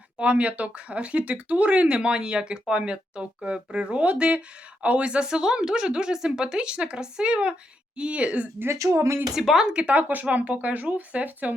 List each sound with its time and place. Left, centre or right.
0.2 s speech: right
8.7 s speech: right
9.3 s speech: centre
9.7 s speech: right